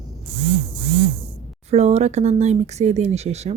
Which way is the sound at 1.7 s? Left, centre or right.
Right.